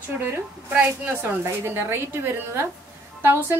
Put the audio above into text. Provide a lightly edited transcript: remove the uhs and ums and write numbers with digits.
കുറച്ചുകൂടി ഒരു ബ്രൈറ്റ്നെസ് ഉണ്ട്. ഇതിന്റെ റേറ്റ് വരുന്നത് 1000.